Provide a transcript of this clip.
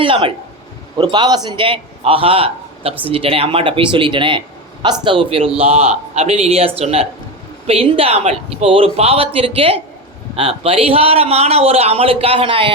அமல். ஒரு பாவம் செஞ்சேன், ஆஹா தப்பு செஞ்சிட்டேனே, அம்மாட்ட போய் சொல்லிட்டேனே, அஸ்தகுஃபிருல்லாஹ் அப்படின்னு இலியாஸ் சொன்னார். இப்போ இந்த அமல், இப்போ ஒரு பாவத்திற்கு பரிகாரமான ஒரு அமலுக்காக நான்